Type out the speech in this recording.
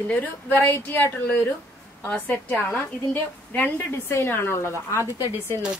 ഇതിന്റെ ഒരു വെറൈറ്റി ആയിട്ടുള്ള ഒരു സെറ്റാണ്. ഇതിന്റെ രണ്ട് ഡിസൈൻ ആണുള്ളത്. ആദ്യത്തെ ഡിസൈൻ.